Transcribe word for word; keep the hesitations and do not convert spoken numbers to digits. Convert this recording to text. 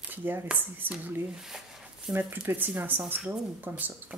Cuillère ici, si vous voulez. Je vais mettre plus petit dans ce sens-là ou comme ça. Comme